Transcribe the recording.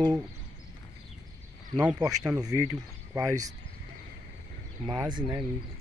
Não postando vídeo quase mais, né?